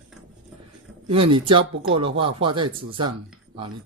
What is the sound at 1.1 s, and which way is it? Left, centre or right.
Speech, centre.